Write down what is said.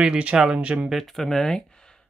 Really challenging bit for me.